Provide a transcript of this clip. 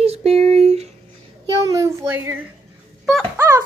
He's buried. He'll move later. But off.